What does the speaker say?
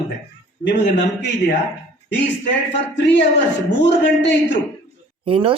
ನಿಮಗೆ ನಂಬಿಕೆ ಇದೆಯಾ? He stayed for 3 hours, 3 ಗಂಟೆ ಇದ್ರು. ಇನ್ನು.